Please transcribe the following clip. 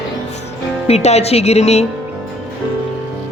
पिठाची गिरणी.